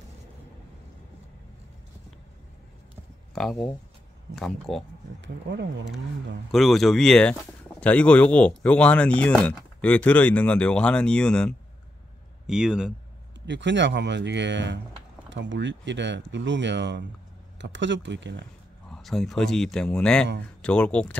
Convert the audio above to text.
까고 감고. 별 어려운 건 없는데. 그리고 저 위에, 자, 이거 요거 하는 이유는 여기 들어 있는 건데, 요거 하는 이유는 이거 그냥 하면 이게 다 물 이래 누르면 다 퍼져 보이긴 해. 선이 퍼지기 때문에 저걸 꼭.